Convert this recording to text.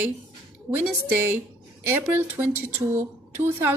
Wednesday, April 22,